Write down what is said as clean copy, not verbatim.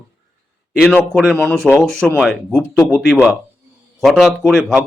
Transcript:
N অক্ষরের মানুষ রহস্যময়, গুপ্ত প্রতিভা, হঠাৎ করে ভাগ্য।